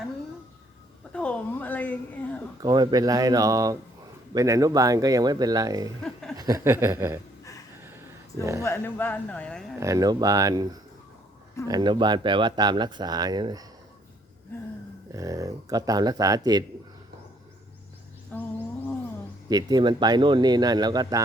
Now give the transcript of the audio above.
ประถมอะไรอย่างเงี้ย ก็ไม่เป็นไรหรอก เป็นอนุบาลก็ยังไม่เป็นไร สูงกว่าอนุบาลหน่อยแล้วกัน อนุบาล อนุบาลแปลว่าตามรักษาอย่างนี้ก็ตามรักษาจิต อ๋อ จิตที่มันไปนู่นนี่นั่นแล้วก็ตาม